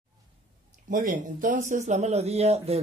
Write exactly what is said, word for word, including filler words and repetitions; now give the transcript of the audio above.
Muy bien, entonces la melodía del